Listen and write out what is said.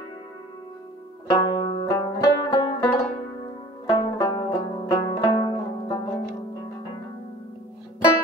(no speech)